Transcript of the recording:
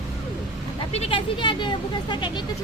Tapi dekat sini ada bukan setakat kereta.